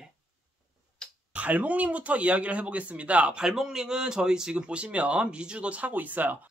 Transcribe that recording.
발목링부터 이야기를 해보겠습니다. 발목링은 저희 지금 보시면 미주도 차고 있어요.